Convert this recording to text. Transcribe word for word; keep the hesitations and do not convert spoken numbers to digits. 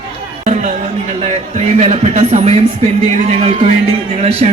നിങ്ങളുടെ ഇത്രയും വിലപ്പെട്ട സമയം സ്പെൻഡ് ചെയ്ത് ഞങ്ങൾക്ക് വേണ്ടി ഞങ്ങളെ.